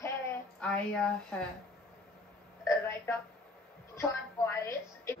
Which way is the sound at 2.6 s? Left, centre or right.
Centre.